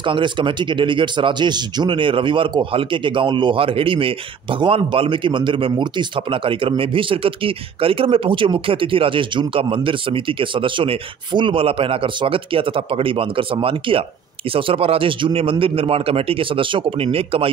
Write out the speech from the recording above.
Congress committee के delegates Rajesh जून ने रविवार को हलके के गांव लोहारहेड़ी में भगवान वाल्मीकि मंदिर में मूर्ति स्थापना कार्यक्रम में भी शिरकत की। कार्यक्रम में पहुंचे मुख्य अतिथि राजेश जून का मंदिर समिति के सदस्यों ने फूल माला पहनाकर स्वागत किया तथा पगड़ी बांधकर सम्मान किया। इस अवसर पर राजेश जून ने मंदिर निर्माण कमेटी के सदस्यों को अपनी नेक कमाई।